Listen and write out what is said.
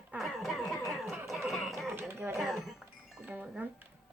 Ah. Gidelim oradan.